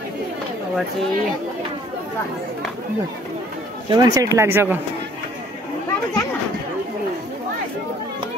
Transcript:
अब चाहिँ यो पनि सेट लागिसक्यो।